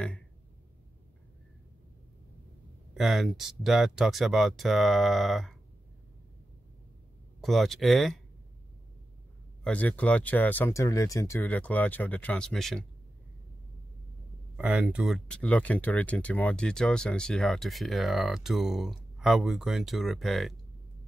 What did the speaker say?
And that talks about clutch A, or is it clutch, something relating to the clutch of the transmission. And we'll look into it into more details and see how we're going to repair it.